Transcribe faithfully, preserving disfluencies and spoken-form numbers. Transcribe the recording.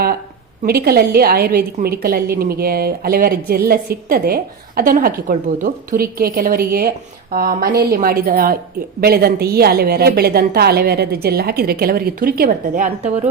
ಮೆಡಿಕಲಲ್ಲಿ, ಆಯುರ್ವೇದಿಕ್ ಮೆಡಿಕಲಲ್ಲಿ ನಿಮಗೆ ಅಲೋವೆರಾ ಜೆಲ್ಲ ಸಿಗ್ತದೆ, ಅದನ್ನು ಹಾಕಿಕೊಳ್ಬೋದು. ತುರಿಕೆ ಕೆಲವರಿಗೆ ಮನೆಯಲ್ಲಿ ಮಾಡಿದ ಬೆಳೆದಂತೆ ಈ ಅಲೋವೆರಾ ಬೆಳೆದಂಥ ಅಲೋವೆರಾದ ಜೆಲ್ ಹಾಕಿದರೆ ಕೆಲವರಿಗೆ ತುರಿಕೆ ಬರ್ತದೆ, ಅಂಥವರು.